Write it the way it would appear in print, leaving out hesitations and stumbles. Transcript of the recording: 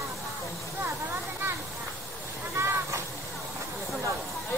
爸爸在那里。爸爸。